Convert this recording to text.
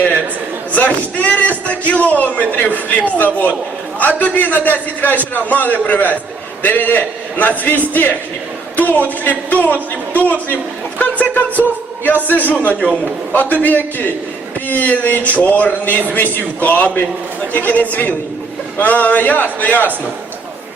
За 400 кілометрів хлібзавод, а тобі на 10 вечора мали привезти. Диви, на фізтехнік. Тут хліб, тут хліб, тут хліб. В конце концов, я сижу на ньому. А тобі який? Білий, чорний, з висівками. Ну тільки не цвілий. А, ясно, ясно.